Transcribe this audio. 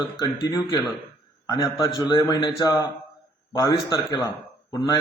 Continue केलं आणि आता जुलै महिन्याच्या 22 तारखेला पुन्हा.